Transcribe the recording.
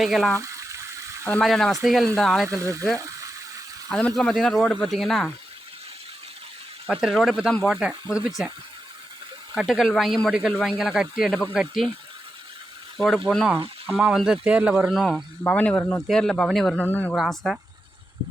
வைக்கலாம். அது மாதிரியான வசதிகள் இந்த ஆலயத்தில் இருக்குது. அது மட்டும் இல்லாமல் பார்த்திங்கன்னா ரோடு பார்த்திங்கன்னா 10 ரோடு இப்போ தான் போட்டேன், புதுப்பித்தேன். கட்டுக்கல் வாங்கி மொடிக்கல் வாங்கி எல்லாம் கட்டி ரெண்டு பக்கம் கட்டி ரோடு போடணும். அம்மா வந்து தேரில் வரணும், பவனி வரணும், தேரில் பவனி வரணும்னு எனக்கு ஒரு ஆசை.